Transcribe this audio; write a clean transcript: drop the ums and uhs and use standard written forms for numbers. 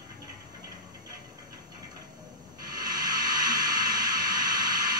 (no speech)